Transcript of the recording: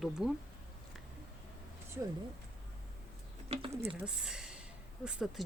Bu. Şöyle biraz ıslatacağım.